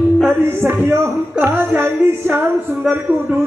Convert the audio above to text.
अरे सखियों, हम कहाँ जाएंगे श्याम सुंदर को ढूंढ।